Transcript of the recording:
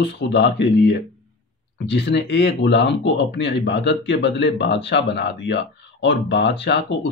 उस खुदा के लिए जिसने एक गुलाम को अपनी इबादत के बदले बादशाह बना दिया और बादशाह को।